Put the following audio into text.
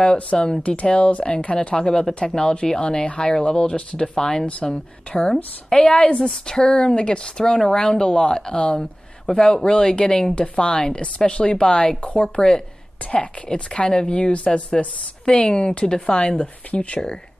Some details and kind of talk about the technology on a higher level just to define some terms. AI is this term that gets thrown around a lot without really getting defined, especially by corporate tech. It's kind of used as this thing to define the future.